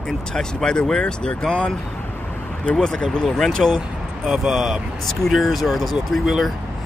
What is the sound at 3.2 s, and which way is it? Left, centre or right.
Speech, centre.